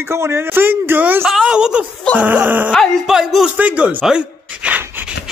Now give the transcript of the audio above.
Come on, here. Fingers! Oh, what the fuck? Hey, he's biting Will's fingers! Hey?